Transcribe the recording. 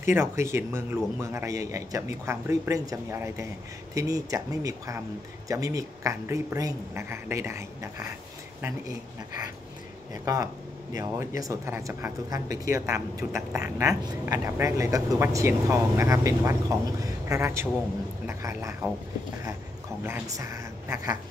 ที่เราเคยเห็นเมืองหลวงเมืองอะไรใหญ่ ๆ จะมีความรีบเร่งจะมีอะไรแต่ที่นี่จะไม่มีการรีบเร่งนะคะใดๆนะคะ นั่นเองนะคะ เดี๋ยวยโสธราจะพาทุกท่านไปเที่ยวตามจุดต่างๆนะ อันดับแรกเลยก็คือวัดเชียงทองนะคะ เป็นวัดของพระราชวงศ์นะคะลาวนะคะของล้านช้างนะคะ